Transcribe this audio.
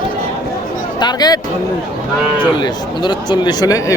Target 40। বন্ধুরা, 40 হলে এই।